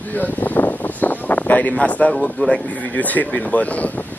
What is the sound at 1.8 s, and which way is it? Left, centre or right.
Speech, left.